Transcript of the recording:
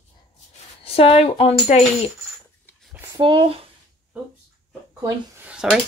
So on day 4, oops, coin, sorry.